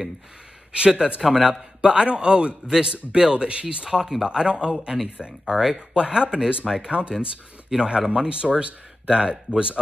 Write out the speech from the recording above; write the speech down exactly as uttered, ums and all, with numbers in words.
shit that's coming up, but I don't owe this bill that she's talking about. I don't owe anything, all right? What happened is my accountants, you know, had a money source that was